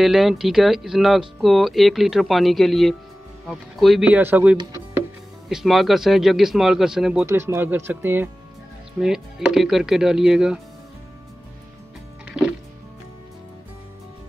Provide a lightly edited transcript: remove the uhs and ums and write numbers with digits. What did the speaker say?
लें, ठीक है। इतना उसको 1 लीटर पानी के लिए आप कोई भी ऐसा कोई इस्तेमाल कर सकते हैं, जग इस्तेमाल कर सकते हैं, बोतल इस्तेमाल कर सकते हैं। इसमें एक एक करके डालिएगा।